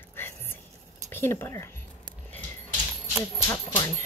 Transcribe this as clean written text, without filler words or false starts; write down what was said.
Let's see. Peanut butter with popcorn.